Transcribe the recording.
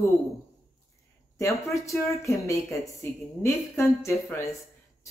Cool. Temperature can make a significant difference.